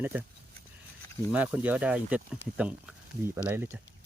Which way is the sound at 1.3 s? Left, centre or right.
Centre.